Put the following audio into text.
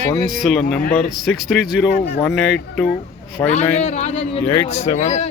Funds number 6301825987.